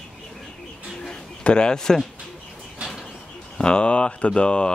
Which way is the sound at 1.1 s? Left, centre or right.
Centre.